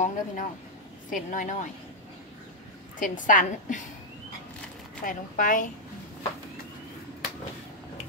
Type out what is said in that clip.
องเด้อพี่น้องเส้นน้อยๆ เส้นสั้น ใส่ลงไป